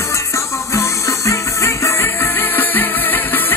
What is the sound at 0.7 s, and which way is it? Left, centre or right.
Music, left.